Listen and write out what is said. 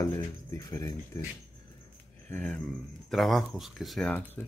Diferentes trabajos que se hacen.